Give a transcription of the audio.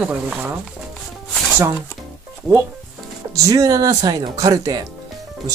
のからいこうかな。じゃん。お、17歳のカルテ。